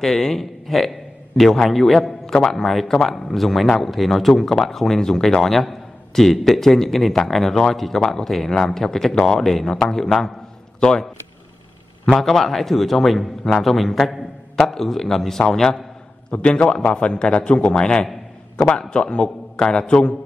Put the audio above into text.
Cái hệ điều hành iOS các bạn, máy các bạn dùng máy nào cũng thế, nói chung các bạn không nên dùng cái đó nhé. Chỉ trên những cái nền tảng Android thì các bạn có thể làm theo cái cách đó để nó tăng hiệu năng. Rồi, mà các bạn hãy thử cho mình, làm cho mình cách tắt ứng dụng ngầm như sau nhé. Đầu tiên các bạn vào phần cài đặt chung của máy này, các bạn chọn mục cài đặt chung.